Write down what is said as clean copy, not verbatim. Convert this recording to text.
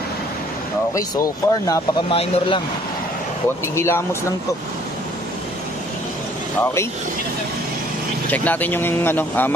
Okay, so far napaka minor lang. Konting hilamos lang to. Okay. Check natin yung ano,